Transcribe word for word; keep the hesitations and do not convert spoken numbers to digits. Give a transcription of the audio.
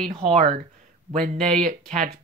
Hard when they catch.